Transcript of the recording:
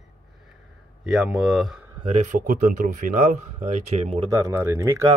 I-am refăcut într-un final. Aici e murdar, n-are nimica.